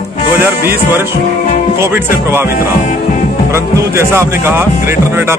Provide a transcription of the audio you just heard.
2020 वर्ष कोविड से प्रभावित रहा, परंतु जैसा आपने कहा ग्रेटर नोएडा।